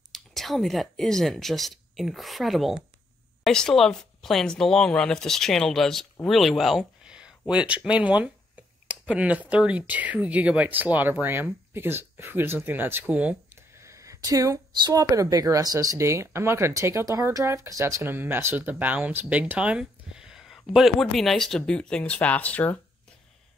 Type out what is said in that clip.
Tell me that isn't just incredible. I still have plans in the long run if this channel does really well, which, main one, put in a 32 gigabyte slot of RAM, because who doesn't think that's cool? Two, swap in a bigger SSD. I'm not going to take out the hard drive, because that's going to mess with the balance big time. But it would be nice to boot things faster.